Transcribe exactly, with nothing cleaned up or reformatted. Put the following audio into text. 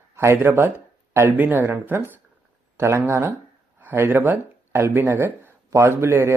Hyderabad LB Nagar అండి friends. Telangana, Hyderabad, LB Nagar possible area.